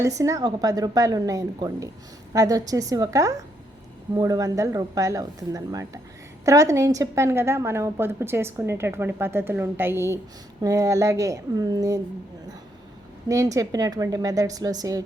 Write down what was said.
కలిసిన ఒక 10 రూపాయలు ఉన్నాయనుకోండి, అది వచ్చేసి ఒక 300 రూపాయలు అవుతుందన్నమాట. తర్వాత నేను చెప్పాను కదా, మనం పొదుపు చేసుకునేటటువంటి పద్ధతులు ఉంటాయి. అలాగే నేను చెప్పినటువంటి మెథడ్స్లో సేవ్.